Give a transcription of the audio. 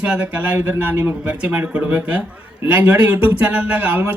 ಕಲಾವಿದ್ರು ನಾನು ನಿಮಗೆ ಪರಿಚಯ ಮಾಡಿ ಕೊಡ್ಬೇಕು. ನನ್ನ ಜೋಡಿ ಯೂಟ್ಯೂಬ್ ಚಾನಲ್ದಾಗ ಆಲ್ಮೋಸ್ಟ್.